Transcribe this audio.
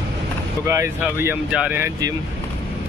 तो गाइस अभी हम जा रहे हैं जिम।